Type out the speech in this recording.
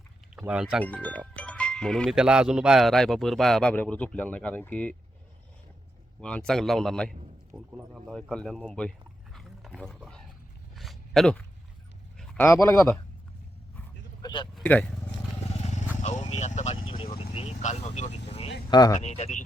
वळण चांगलं म्हणून मी त्याला अजून रायबाबर बाबऱ्याबर झोपलेला नाही, कारण की वळण चांगलं लावणार नाही. कोण कोणाचा आला आहे? कल्याण, मुंबई. थांबा जरा. हॅलो, हां, बोला की दादा. ठीक आहे. अहो, मी आता माझी व्हिडिओ बघितली, काल नव्हती बघितली मी. हां हां. आणि त्या दिवशी.